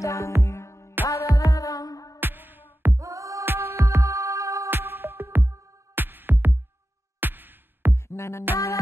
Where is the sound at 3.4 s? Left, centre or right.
Right.